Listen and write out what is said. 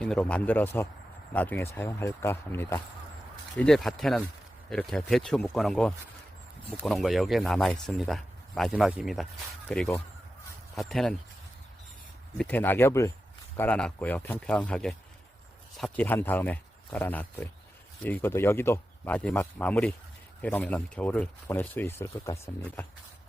으로 만들어서 나중에 사용할까 합니다. 이제 밭에는 이렇게 배추 묶어놓은 거 여기에 남아 있습니다. 마지막입니다. 그리고 밭에는 밑에 낙엽을 깔아놨고요. 평평하게 삽질한 다음에 깔아놨고요. 이것도 여기도 마지막 마무리 해놓으면 겨울을 보낼 수 있을 것 같습니다.